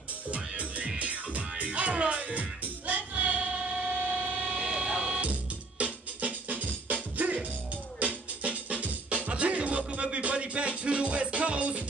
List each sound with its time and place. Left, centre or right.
0.3 s music: right
5.8 s music: right